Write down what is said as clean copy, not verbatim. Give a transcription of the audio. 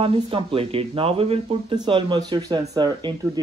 One is completed. Now we will put the soil moisture sensor into the